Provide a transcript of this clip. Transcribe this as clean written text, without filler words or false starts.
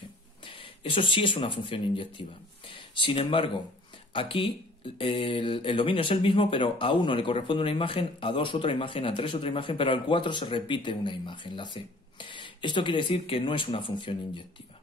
Eso sí es una función inyectiva. Sin embargo, aquí el dominio es el mismo, pero a 1 le corresponde una imagen, a 2 otra imagen, a 3 otra imagen, pero al 4 se repite una imagen, la C. Esto quiere decir que no es una función inyectiva.